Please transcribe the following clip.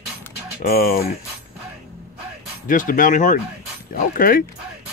Just the Bounty Heart. Okay.